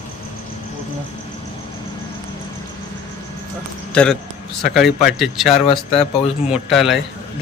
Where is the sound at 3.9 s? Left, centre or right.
Centre.